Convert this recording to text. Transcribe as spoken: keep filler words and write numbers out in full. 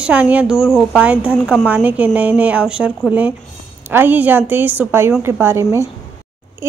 परेशानियां दूर हो पाएँ, धन कमाने के नए नए अवसर खुलें। आइए जानते हैं इस उपायों के बारे में।